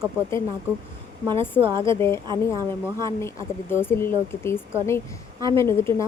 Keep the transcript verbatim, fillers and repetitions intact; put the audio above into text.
నాకు మనస్సు ఆగదే అని ఆమె మొహాన్ని అతడి దోసిలిలోకి తీసుకొని ఆమె నుదుటిన.